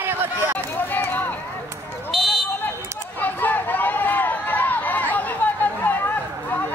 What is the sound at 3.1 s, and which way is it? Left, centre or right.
Chatter, left.